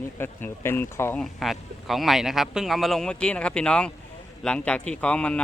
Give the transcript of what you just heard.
นี่ก็ถือเป็นของหาดของใหม่นะครับเพิ่งเอามาลงเมื่อกี้นะครับ พี่น้อง หลังจากที่ของมัน